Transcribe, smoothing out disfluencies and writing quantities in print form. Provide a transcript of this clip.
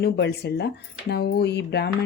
ಬಳಸಲ್ಲ ನಾವು. ಈ ಬ್ರಾಹ್ಮಣ.